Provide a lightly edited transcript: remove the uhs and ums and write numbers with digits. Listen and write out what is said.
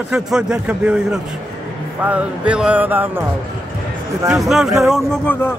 Kakav je tvoj deka bio igrač? Pa, bilo je odavno, ali... Ti znaš da je on mogao da